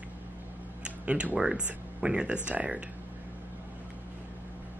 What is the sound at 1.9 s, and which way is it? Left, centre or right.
Speech, centre.